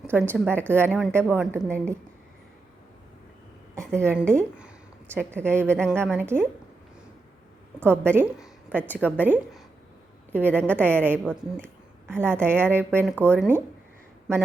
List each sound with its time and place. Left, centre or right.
0.0 s a woman's voice: centre
3.8 s a woman's voice: centre
7.9 s a woman's voice: centre